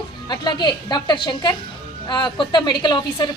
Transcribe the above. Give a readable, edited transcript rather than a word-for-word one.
అట్లాగే డాక్టర్ శంకర్ కొత్త medical officer.